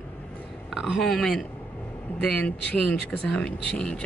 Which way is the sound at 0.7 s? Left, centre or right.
Centre.